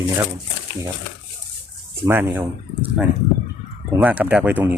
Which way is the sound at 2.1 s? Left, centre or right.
Centre.